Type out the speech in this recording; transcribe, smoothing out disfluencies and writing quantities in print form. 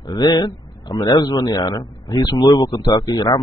And then I'm in Evansville, Indiana. He's from Louisville, Kentucky, and I'm